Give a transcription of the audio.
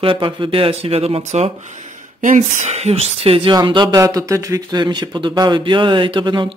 Sklepach wybierać nie wiadomo co. Więc już stwierdziłam, dobra, to te drzwi, które mi się podobały, biorę i to będą